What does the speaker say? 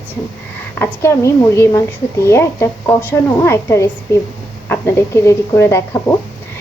আজকে আমি মুরগির মাংস দিয়ে একটা কষানো একটা রেসিপি আপনাদেরকে রেডি করে দেখাবো।